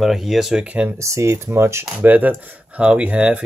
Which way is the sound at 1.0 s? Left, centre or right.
Right.